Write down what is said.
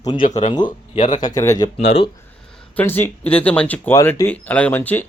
పుంజు యొక్క రంగు ఎర్ర కక్కెరగా చెప్తున్నారు. ఫ్రెండ్స్, ఇదైతే మంచి క్వాలిటీ, అలాగే మంచి